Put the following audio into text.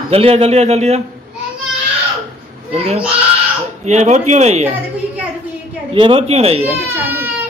जल्दी आ, जल्दी आ, जल्दी आ, जल्दी आ। ये रोज क्यों रही है? देखो ये क्या है, देखो ये क्या है। ये रोज क्यों रही है?